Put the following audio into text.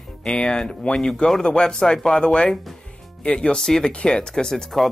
And when you go to the website, by the way, you'll see the kits, because it's called